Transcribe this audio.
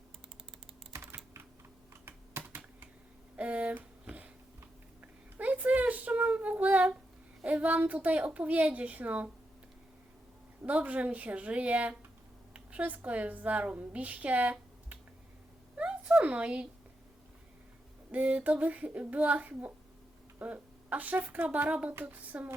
No i co jeszcze mam w ogóle wam tutaj opowiedzieć, no. Dobrze mi się żyje. Wszystko jest zarąbiście. No i co, no i to by była chyba. A szef Krabaraba to samo.